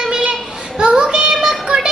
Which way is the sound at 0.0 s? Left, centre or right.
Right.